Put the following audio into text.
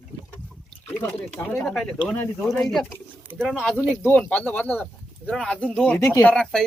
दोन आली, दोन आली. मित्रांनो, अजून एक दोन बादला बादला जातात. मित्रांनो, अजून दोन. हे देखील. खतरनाक साईज.